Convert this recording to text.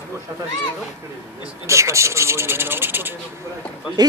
वो शटल दे दो, इस इधर का शटल वो जो है ना उसको दे दो।